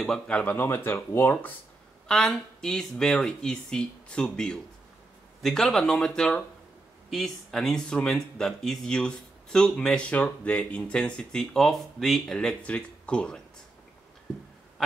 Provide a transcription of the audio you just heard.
The galvanometer works and is very easy to build. The galvanometer is an instrument that is used to measure the intensity of the electric current.